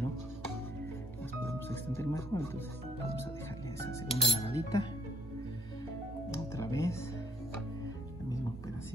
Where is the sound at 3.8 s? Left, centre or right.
Centre.